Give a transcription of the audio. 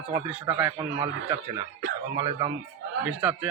3400 টাকা এখন মাল দিতে চাচ্ছে না, এখন মালের দাম বেশি চাচ্ছে।